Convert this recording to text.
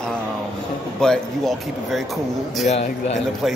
But you all keep it very cool. Yeah, exactly. In the place.